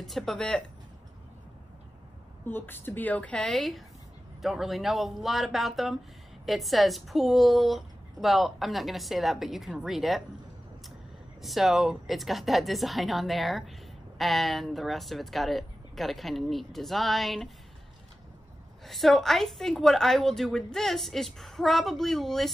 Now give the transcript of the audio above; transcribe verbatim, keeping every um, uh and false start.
The tip of it looks to be okay. Don't really know a lot about them. It says pool. Well, I'm not gonna say that, but you can read it. So it's got that design on there, and the rest of it's got it got a kind of neat design. So I think what I will do with this is probably list